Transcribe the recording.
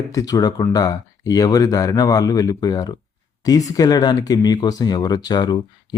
ఎత్తి చూడకుండా ఎవరి దారిన వాళ్ళు వెళ్ళిపోయారు. తీసుకెళ్లడానికి మీకోసం ఎవరొచ్చారు?